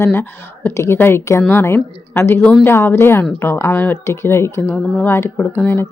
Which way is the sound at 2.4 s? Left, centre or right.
Centre.